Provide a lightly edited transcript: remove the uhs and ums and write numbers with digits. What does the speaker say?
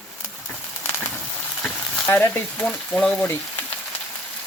അര ടീസ്പൂൺ മുളക് പൊടി.